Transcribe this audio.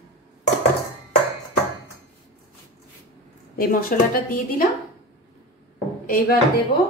এই মশলাটা দিয়ে দিলাম। এইবার দেব।